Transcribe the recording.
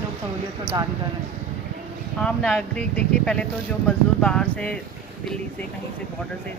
लोग सहूलियत प्रदान कर रहे हैं? आम नागरिक देखिए, पहले तो जो मज़दूर बाहर से, दिल्ली से, कहीं से बॉर्डर से।